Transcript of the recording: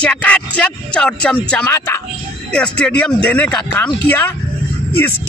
चकाचक और चमचमाता स्टेडियम देने का काम किया।